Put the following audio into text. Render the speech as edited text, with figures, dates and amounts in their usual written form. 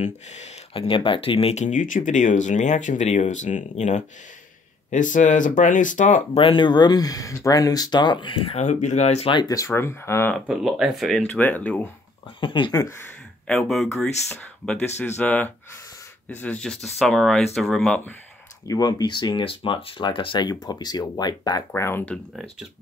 And I can get back to making YouTube videos and reaction videos, and you know, it's a brand new start, brand new room, brand new start. I hope you guys like this room. I put a lot of effort into it, a little elbow grease, but this is just to summarize the room up. You won't be seeing this much. Like I say, you'll probably see a white background and it's just